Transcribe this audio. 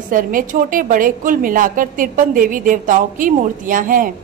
परिसर में छोटे बड़े कुल मिलाकर 53 देवी देवताओं की मूर्तियां हैं।